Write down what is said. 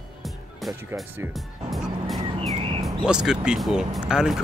Catch you guys soon. What's good, people? Alan.